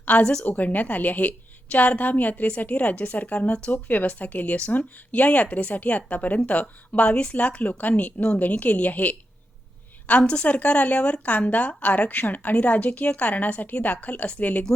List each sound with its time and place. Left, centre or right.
0.0 s a woman's voice: left
10.1 s a woman's voice: left